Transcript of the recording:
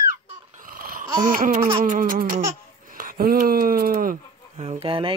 I'm gonna.